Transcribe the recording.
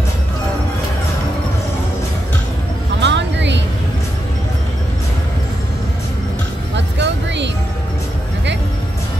Come on, green. Let's go green. Okay.